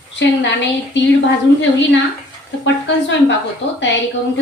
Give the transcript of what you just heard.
शेंगदाणे, तीळ भाजून ठेवली ना तर पटकन स्वयंपाक होतो. तयारी करून.